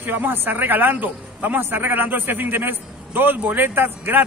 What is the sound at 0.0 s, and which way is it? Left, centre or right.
A man's voice, right.